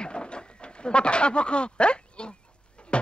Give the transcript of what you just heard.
പോട്ടെ.